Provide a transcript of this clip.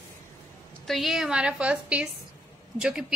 तो ये हमारा फर्स्ट पीस जो कि।